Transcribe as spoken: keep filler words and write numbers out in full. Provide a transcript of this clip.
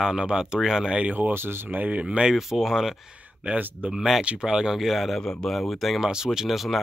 I don't know, about three hundred eighty horses, maybe, maybe four hundred. That's the max you're probably gonna get out of it. But we're thinking about switching this one out.